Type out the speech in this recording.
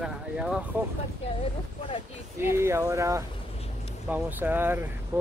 Allá abajo. Y ahora vamos a dar.